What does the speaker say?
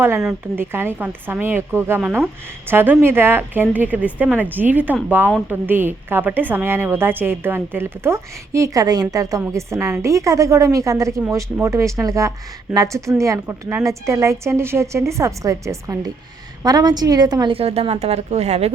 అని ఉంటుంది. కానీ కొంత సమయం ఎక్కువగా మనం చదువు మీద కేంద్రీకరిస్తే మన జీవితం బాగుంటుంది. కాబట్టి సమయాన్ని వృధా చేయొద్దు అని తెలుపుతూ ఈ కథ ఇంతటితో ముగిస్తున్నానండి. ఈ కథ కూడా మీకు అందరికీ మోటివేషనల్గా నచ్చుతుంది అనుకుంటున్నాను. నచ్చితే లైక్ చేయండి, షేర్ చేయండి, సబ్స్క్రైబ్ చేసుకోండి. మరో మంచి వీడియోతో మళ్ళీ కలుద్దాం. అంతవరకు have a.